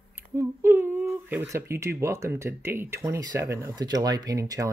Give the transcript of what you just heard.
Woo-woo. Hey, what's up, YouTube? Welcome to day 27 of the July Painting Challenge.